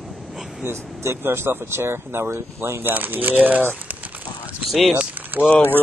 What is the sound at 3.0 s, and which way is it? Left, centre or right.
Speech, right.